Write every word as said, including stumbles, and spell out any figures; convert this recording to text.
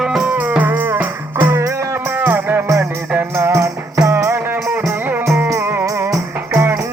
குள்ளமான மனிதனால் காண முடியுமோ? கண்.